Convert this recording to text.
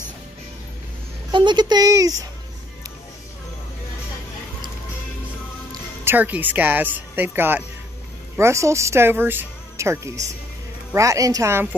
And look at these turkeys, guys. They've got Russell Stover's turkeys right in time for.